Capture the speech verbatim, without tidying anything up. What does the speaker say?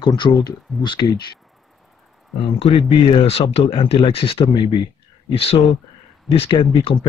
Controlled boost gauge. Um, could it be a subtle anti-lag system maybe? If so, this can be compared.